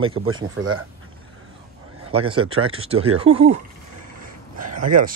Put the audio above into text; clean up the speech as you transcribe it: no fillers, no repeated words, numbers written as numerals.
Make a bushing for that. Like I said, tractor's still here. Woo-hoo. I got to.